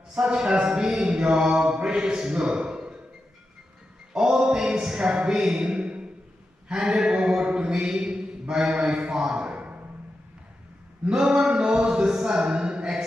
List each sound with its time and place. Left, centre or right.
0.1 s speech: right
4.1 s speech: centre
6.8 s a sound: right
11.1 s speech: centre